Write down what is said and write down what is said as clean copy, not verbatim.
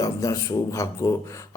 আপনার সৌভাগ্য।